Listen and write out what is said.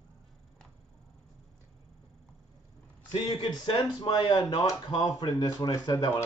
See, you could sense my not confidentness when I said that one.